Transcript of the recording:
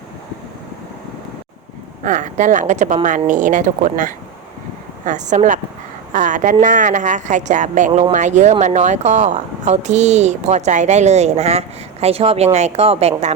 ด้านหลังก็จะประมาณนี้นะทุกคนนะ สำหรับ ด้านหน้านะคะ ใครจะแบ่งลงมาเยอะมาน้อยก็เอาที่พอใจได้เลยนะคะ ใครชอบยังไงก็แบ่งตาม